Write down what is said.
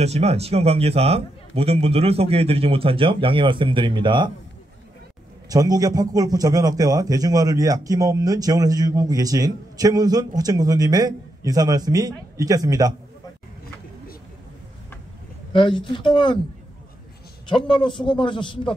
지만 시간 관계상 모든 분들을 소개해드리지 못한 점 양해 말씀드립니다. 전국의 파크골프 저변 확대와 대중화를 위해 아낌없는 지원을 해주고 계신 최문순 화천군수님의 인사 말씀이 있겠습니다. 네, 이틀 동안 정말로 수고 많으셨습니다.